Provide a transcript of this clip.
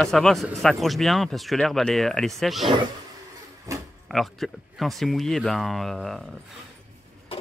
Ça va, ça accroche bien parce que l'herbe elle est sèche. Alors que quand c'est mouillé, ben.